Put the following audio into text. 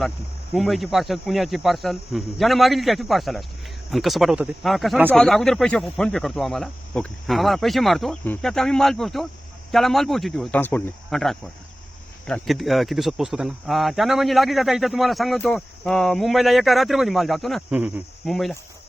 लागते. मुंबईची पार्सल, पुण्याची पार्सल, ज्यानं मागितली त्याची पार्सल असते. आणि कसं पाठवता ते? हा, कसं तो अगोदर पैसे फोन पे करतो आम्हाला. आम्हाला पैसे मारतो, त्यात आम्ही माल पोहोचतो, त्याला माल पोहोचतो. ट्रान्सपोर्टने? हा, ट्रान्सपोर्ट. किती दिवसात पोहोचतो त्यांना? त्यांना म्हणजे लागली जाता इथं तुम्हाला सांगतो, मुंबईला एका रात्रीमध्ये माल जातो ना. मुंबईला.